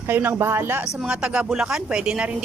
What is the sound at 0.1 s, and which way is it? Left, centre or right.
Speech, right.